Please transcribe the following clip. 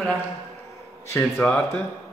Scienza Arte.